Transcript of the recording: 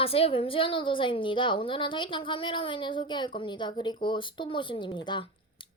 안녕하세요. 뱀수연노도사입니다. 오늘은 타이탄 카메라맨을 소개할 겁니다. 그리고 스톱모션입니다.